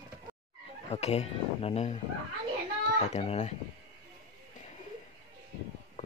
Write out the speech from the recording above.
Ok, no na, tus qaib tus no na.